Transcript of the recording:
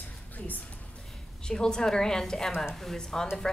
Please. She holds out her hand to Emma, who is on the